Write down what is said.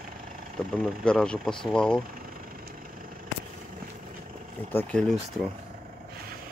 To by mi w garażu pasowało. I takie lustro.